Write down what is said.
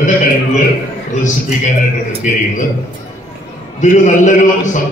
കഴിവുകൾ പ്രദർശിപ്പിക്കാനായിട്ട് എത്തിയിരിക്കുന്നത്. ഇതൊരു നല്ലൊരു.